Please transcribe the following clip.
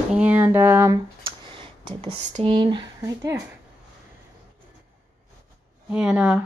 And did the stain right there. And